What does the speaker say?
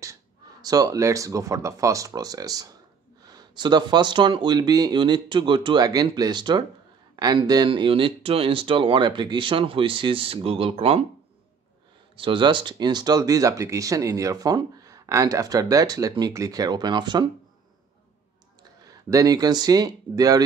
So let's go for the first process. So the first one will be, you need to go to again Play Store, and then you need to install one application, which is Google Chrome. So just install this application in your phone, and after that let me click here open option. Then you can see there